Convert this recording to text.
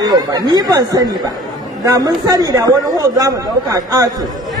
Yau ba, ni ban sani ba. Da mun sani da wani hall za mu ɗauka ƙato.